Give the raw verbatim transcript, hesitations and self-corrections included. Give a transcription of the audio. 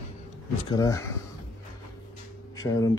It's got a showroom.